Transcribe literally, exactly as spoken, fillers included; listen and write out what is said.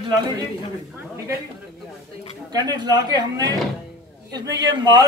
ला लीजिए, ठीक है जी। कैंडल जला के हमने इसमें ये माल।